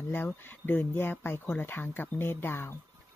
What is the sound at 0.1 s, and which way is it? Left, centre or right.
Speech, left.